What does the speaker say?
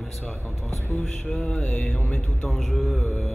Le soir quand on se couche et on met tout en jeu.